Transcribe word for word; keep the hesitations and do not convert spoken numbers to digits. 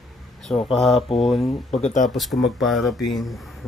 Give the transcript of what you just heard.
So kahapon, pagkatapos ko magparapin,